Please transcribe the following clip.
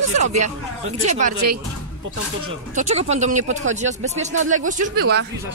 Zrobię. Gdzie bardziej? Pod tamto drzewo. To czego pan do mnie podchodzi? Bezpieczna odległość już była.